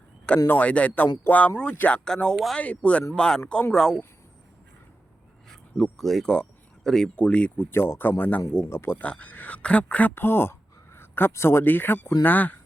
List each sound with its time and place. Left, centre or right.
0.4 s a man's voice: left
5.5 s speech: centre
7.7 s a man's voice: left
9.0 s a man's voice: centre